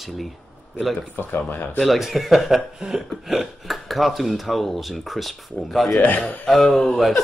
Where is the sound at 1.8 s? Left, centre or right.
Centre.